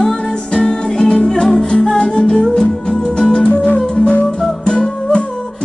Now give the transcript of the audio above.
Gonna stand in your other blue.